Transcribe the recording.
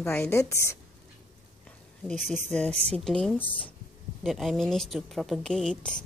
Violets. This is the seedlings that I managed to propagate.